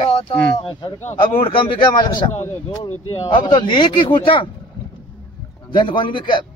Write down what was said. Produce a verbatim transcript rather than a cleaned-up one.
अब ऊँट कम बिके मालिक साहब, अब तो लीक ही कूचा जन कौन बिके।